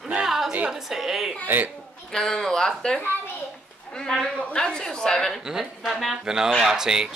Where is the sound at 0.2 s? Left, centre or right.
Centre.